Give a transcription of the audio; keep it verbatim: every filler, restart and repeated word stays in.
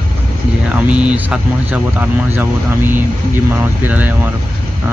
যে আমি সাত মাস যাবৎ, আট মাস যাবৎ আমি জিম্মার হসপিটালে আমার।